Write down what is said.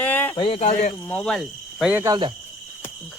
ભાઈ, એક આલ દે. મોબાઈલ. ભાઈ, એક આલ દે.